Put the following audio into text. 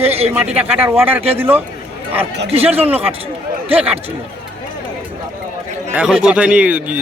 এই মাটিটা কাটার অর্ডার কে দিল আর কিসের জন্য কাটছিল, কে কাটছিল? এখন কোথায় নিয়ে?